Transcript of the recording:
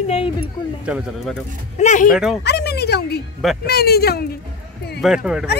नहीं, बिल्कुल नहीं। चलो चलो बैठो। नहीं। बैठो। अरे मैं नहीं जाऊंगी। बैठो। मैं नहीं जाऊंगी। बैठो बैठो।